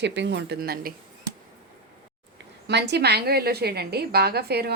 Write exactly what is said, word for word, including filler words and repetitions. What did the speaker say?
Shipping ఉంటుందండి. మంచి mango yellow shade అండి. బాగా ఫేర్గా.